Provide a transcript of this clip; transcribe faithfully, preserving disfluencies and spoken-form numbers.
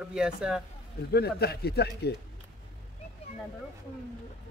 Biasa. البنت تحكي تحكي. ندعوكم.